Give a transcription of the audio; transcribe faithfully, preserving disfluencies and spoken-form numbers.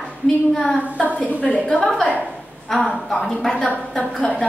Mình uh, tập thể dục để lấy cơ bắp vậy. À, có những bài tập tập khởi động.